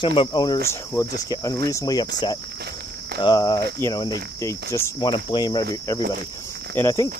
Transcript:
Number of owners will just get unreasonably upset, and they just want to blame everybody. And I think